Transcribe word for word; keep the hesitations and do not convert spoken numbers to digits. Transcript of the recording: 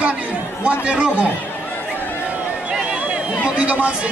Guante rojo. Un poquito más.